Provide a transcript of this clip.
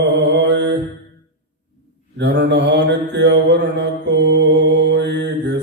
جن نانک اور نہ کوئی۔ جس۔